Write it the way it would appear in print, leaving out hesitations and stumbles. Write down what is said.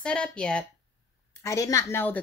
Set up yet. I did not know that.